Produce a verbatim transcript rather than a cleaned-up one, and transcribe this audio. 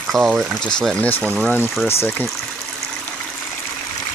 Call it. I'm just letting this one run for a second.